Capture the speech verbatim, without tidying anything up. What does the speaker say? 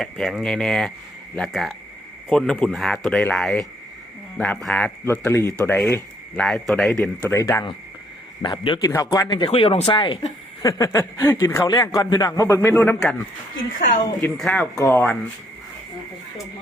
แผงไงแน่แล้วก็ คนทั้งผุนหาตัวใดหลาย นะครับหาลอตเตอรี่ตัวใดหลายตัวใดเด่นตัวใดดัง นะครับเดี๋ยวกินข้าวก่อนยังจะคุยกับน้องไส้ กินข้าวแรงก่อนพี่น้องมาเบิ่งเมนูน้ำกัน กินข้าว กินข้าวก่อน